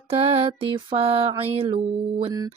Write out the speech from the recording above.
Zakati fa'ilun.